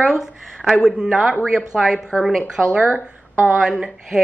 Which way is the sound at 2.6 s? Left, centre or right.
Right.